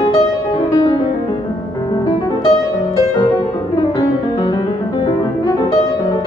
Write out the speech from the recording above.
(no speech)